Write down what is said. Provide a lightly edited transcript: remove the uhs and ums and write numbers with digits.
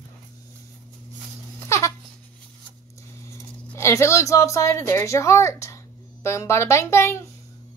And if it looks lopsided, there's your heart. Boom, bada bang bang.